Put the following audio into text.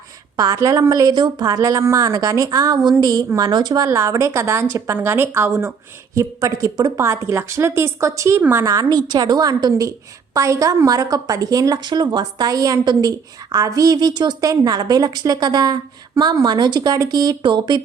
పార్లలమ్మ లేదు, పార్లలమ్మ అనగానే ఆ ఉంది, మనోజ్ వాళ్ళ ఆవిడే కదా అని చెప్పాను. కానీ అవును, ఇప్పటికిప్పుడు 25 లక్షలు తీసుకొచ్చి మా నాన్న ఇచ్చాడు అంటుంది. పైగా మరొక 15 లక్షలు వస్తాయి అంటుంది. అవి ఇవి చూస్తే 40 లక్షలే కదా. మా మనోజ్ గాడికి టోపీ.